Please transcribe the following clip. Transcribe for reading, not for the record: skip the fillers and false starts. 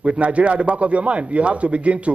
with Nigeria at the back of your mind. You have to begin to